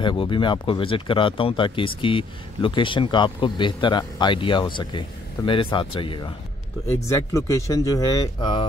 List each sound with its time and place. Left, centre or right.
0.0 s speech: left